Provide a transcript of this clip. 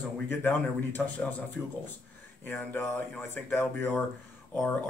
When we get down there, we need touchdowns, not field goals. And, I think that'll be our